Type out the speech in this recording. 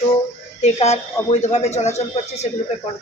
টেকার অবৈধভাবে চলাচল করছে, সেগুলোকে।